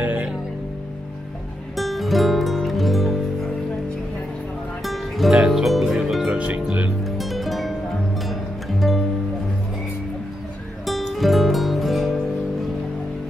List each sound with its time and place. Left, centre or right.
0.0 s music: right
1.8 s music: centre
4.8 s music: centre
6.3 s music: right
7.1 s music: centre
10.9 s music: centre